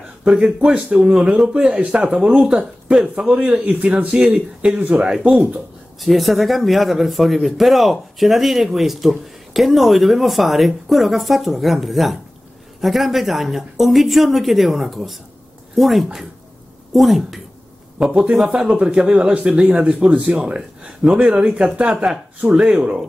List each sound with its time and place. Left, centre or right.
0.2 s speech: centre
5.9 s speech: centre
18.8 s speech: centre